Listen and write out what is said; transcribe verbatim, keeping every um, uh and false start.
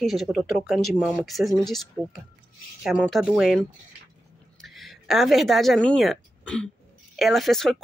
Gente, eu tô trocando de mão aqui, vocês me desculpam, que a mão tá doendo. A verdade, a minha, ela fez foi.